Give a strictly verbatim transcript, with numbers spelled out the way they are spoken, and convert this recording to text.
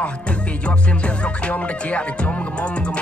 ទឹកពីយប់សៀមរាបស្រុកខ្ញុំត្រជាក់ត្រជុំកមុំក។